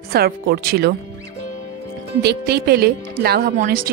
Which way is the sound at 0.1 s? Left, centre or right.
Right.